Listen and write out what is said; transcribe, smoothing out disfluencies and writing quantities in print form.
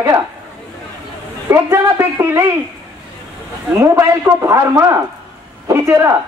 क्या? एकजना व्यक्तिले मोबाइलको भरमा खिचेर।